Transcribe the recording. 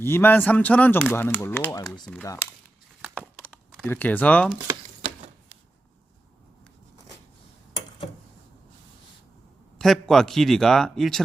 23,000원 정도 하는 걸로 알고 있습니다. 이렇게 해서 탭과 길이가 일체로.